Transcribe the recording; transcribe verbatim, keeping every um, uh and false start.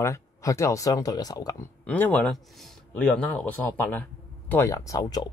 咧，佢都有相對嘅手感。咁因為咧，Leonardo 嘅所有筆咧都係人手做。